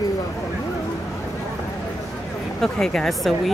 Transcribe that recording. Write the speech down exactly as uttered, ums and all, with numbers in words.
Okay guys, so we